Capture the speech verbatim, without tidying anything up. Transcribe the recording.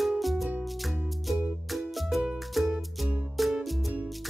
(no speech)